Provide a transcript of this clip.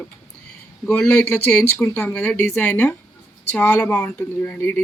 గోల్డ్లో ఇట్లా చేయించుకుంటాం కదా డిజైన్, చాలా బాగుంటుంది చూడండి. ఈ.